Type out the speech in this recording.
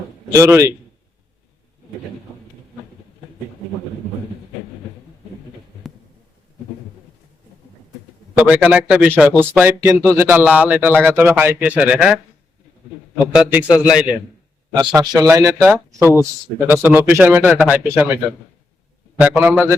জরুরি। তবে এখানে একটা বিষয়, হোস পাইপ কিন্তু যেটা লাল এটা লাগাতে হবে হাই প্রেসারে, হ্যাঁ, অর্থাৎ ডিসচার্জ লাইনে। আর সাকশন লাইনেরটা সবুজ, এটা হচ্ছে low pressure metre, এটা high pressure metre. এখন আমরা যে